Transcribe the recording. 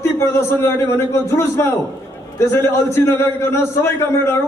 प्रदर्शन गर्ने भनेको जुलुसमा हो। त्यसैले अल्छी नगरिकन सबै कमरेडहरू।